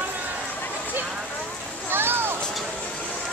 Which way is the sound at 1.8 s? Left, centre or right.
Right.